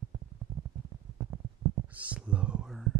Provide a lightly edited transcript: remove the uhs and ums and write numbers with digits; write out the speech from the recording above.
Slower.